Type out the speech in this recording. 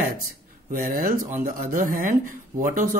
Fats. Whereas on the other hand, water